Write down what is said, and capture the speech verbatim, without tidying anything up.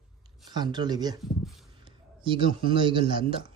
看这里边，一根红的，一根蓝的。